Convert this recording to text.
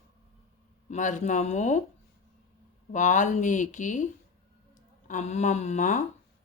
మర్మము, వాల్మీకి, అమ్మమ్మ.